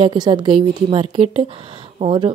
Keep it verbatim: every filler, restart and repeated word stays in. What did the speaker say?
के साथ गई हुई थी मार्केट और।